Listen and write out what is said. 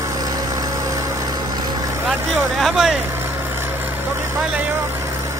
राजी हो रहे हैं भाई, क्योंकि पहले यो।